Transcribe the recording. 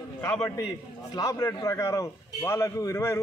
కాబట్టి slab rate ప్రకారం వాళ్ళకు 20.